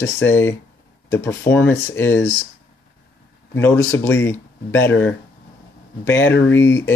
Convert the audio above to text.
To say the performance is noticeably better. Battery.